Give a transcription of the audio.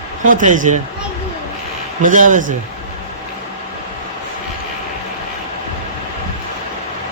શું થાય છે? મજા આવે છે?